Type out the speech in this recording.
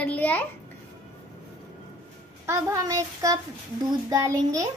लिया है। अब हम 1 कप दूध डालेंगे।